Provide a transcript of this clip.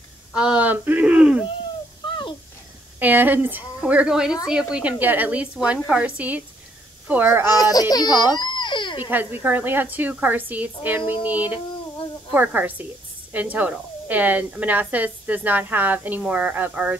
And we're going to see if we can get at least one car seat for Baby Hulk, because we currently have 2 car seats and we need 4 car seats in total. And Manassas does not have any more of our